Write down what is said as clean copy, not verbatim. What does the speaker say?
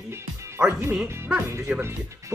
一。而移民、难民这些问题。